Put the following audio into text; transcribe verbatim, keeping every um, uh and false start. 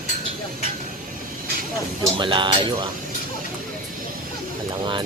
Medyo malayo ah. Alangan.